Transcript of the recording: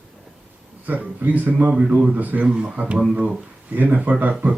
Sir, every cinema we do with the same. ಅದೊಂದು ಏನು effort ಹಾಕ್ಬೇಕು.